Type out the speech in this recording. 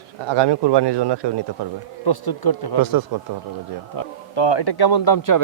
আগামী কুরবানির জন্য কেউ নিতে পারবে, প্রস্তুত করতে পারবে। প্রস্তুত করতে পারবে। জি। তো এটা কেমন দাম চাবে?